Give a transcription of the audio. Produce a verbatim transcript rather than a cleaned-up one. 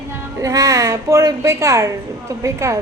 হ্যাঁ, পরে বেকার তো বেকার।